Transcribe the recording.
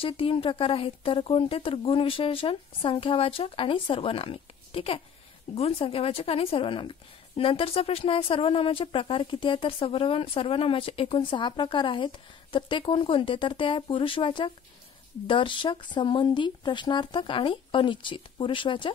तीन प्रकार आहेत, तर कोणते? तर गुणविशेषण, संख्यावाचक आणि सर्वनामिक. ठीक आहे, गुण, संख्यावाचक आणि सर्वनामिक. नंतरचा प्रश्न आहे, सर्वनामाचे प्रकार किती आहेत? तर सर्वनामाचे एकूण 6 प्रकार आहेत. तर ते कोणकोणते? तर ते आहे पुरुषवाचक, दर्शक, संबंधी, प्रश्नार्थक आणि अनिश्चित. पुरुषवाचक.